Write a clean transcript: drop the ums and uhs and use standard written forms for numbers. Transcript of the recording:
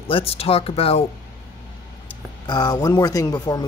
Let's talk about one more thing before